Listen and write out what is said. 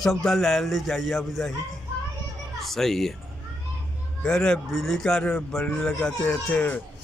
سودا لین لئی جائی آوی دا سی۔ صحیح اے۔ فیر بجلی گھر بنن لگا تے ایتھے۔